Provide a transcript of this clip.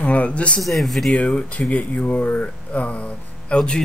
This is a video to get your LG